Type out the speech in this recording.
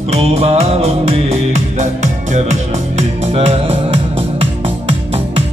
Próbálom még, de kevesebb hittel.